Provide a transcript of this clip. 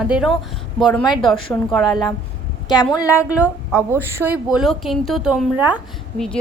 তোমাদেরও বড় মায়ের দর্শন করালাম। কেমন লাগলো অবশ্যই বলো কিন্তু তোমরা ভিডিও।